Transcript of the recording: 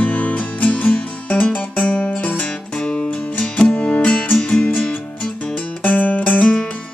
(no speech)